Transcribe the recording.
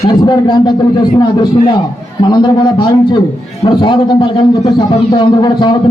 నర్సిపేట గ్రామ పెద్దలు చేసుకున్న అదృష్టంగా మనందరూ కూడా భావించి మరి స్వాగతం పలకాలని చెప్పేసి అప్పటితో అందరూ కూడా స్వాగతం.